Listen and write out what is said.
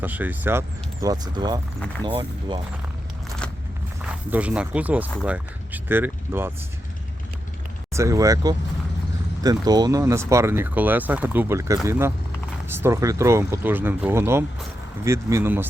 60 22 02. Довжина кузова складає 4,20. Це Івеко, тентовано, на спарених колесах, дубль кабіна з 3-літровим потужним двигуном, в відмінному.